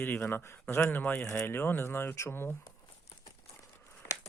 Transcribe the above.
Рівена. На жаль, немає Геліо, не знаю чому.